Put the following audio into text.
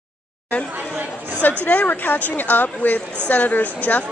So today we're catching up with Senators Jeff